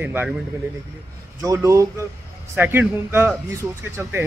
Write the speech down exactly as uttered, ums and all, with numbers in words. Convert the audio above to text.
Environment में लेने के लिए, जो लोग सेकंड होम का भी सोच के चलते हैं।